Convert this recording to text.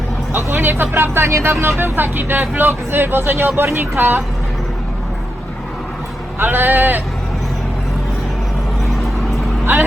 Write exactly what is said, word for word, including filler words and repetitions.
Ogólnie co prawda niedawno był taki vlog z wożenia obornika. Ale... Ale